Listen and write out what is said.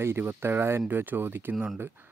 27,000 രൂപ ചോദിക്കുന്നുണ്ട്.